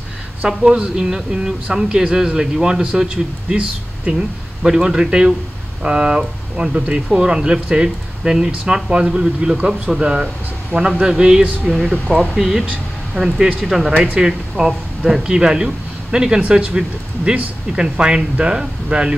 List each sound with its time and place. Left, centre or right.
0.6 s speech: centre
11.6 s speech: centre
13.9 s speech: right
14.2 s speech: centre